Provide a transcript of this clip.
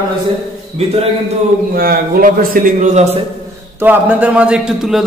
হয়েছে, ভিতরে কিন্তু গোলাপের সিলিং রোজ আছে। তো আপনাদের মাঝে একটু তুলে।